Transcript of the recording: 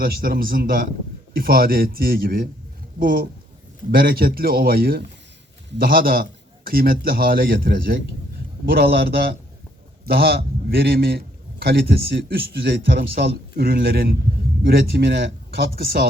Arkadaşlarımızın da ifade ettiği gibi bu bereketli ovayı daha da kıymetli hale getirecek. Buralarda daha verimi, kalitesi üst düzey tarımsal ürünlerin üretimine katkı sağlayacak.